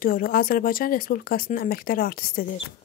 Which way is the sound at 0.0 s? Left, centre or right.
Left.